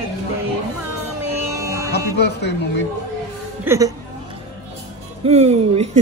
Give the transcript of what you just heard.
Birthday, Mommy! Happy birthday, Mommy. Uy.